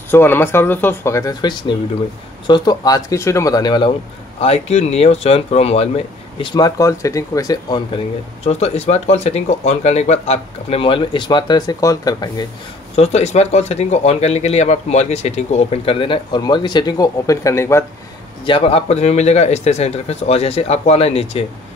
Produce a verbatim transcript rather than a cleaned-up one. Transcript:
सो नमस्कार दोस्तों, स्वागत है फिर नई वीडियो में। दोस्तों आज की वीडियो में बताने वाला हूँ I Q Neo seven Pro mobile में smart call setting को कैसे ऑन करेंगे। दोस्तों smart call setting को ऑन करने के बाद आप अपने मोबाइल में स्मार्ट तरह से कॉल कर पाएंगे। दोस्तों smart call setting को ऑन करने के लिए आप अपने मोबाइल की सेटिंग को ओपन कर देना है और मोबाइल की सेटिंग को ओपन करने के बाद यहाँ पर आपको देखने को मिलेगा इस तरह से इंटरफेस और जैसे आपको आना है नीचे।